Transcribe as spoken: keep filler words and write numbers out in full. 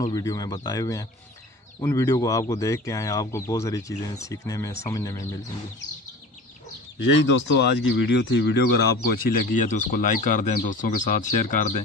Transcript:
Video में बताए हुए हैं। उन वीडियो को आपको देख के आए, आपको बहुत सारी चीज़ें सीखने में, समझने में मिलेंगी। यही दोस्तों आज की वीडियो थी। वीडियो अगर आपको अच्छी लगी है तो उसको लाइक कर दें, दोस्तों के साथ शेयर कर दें।